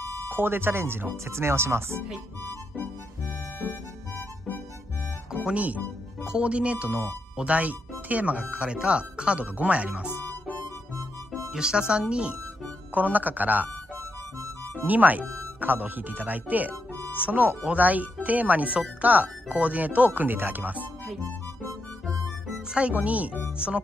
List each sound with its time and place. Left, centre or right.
0.4 s speech: right
5.3 s music: centre
6.2 s speech: centre
11.5 s speech: centre
14.9 s speech: right
22.8 s speech: centre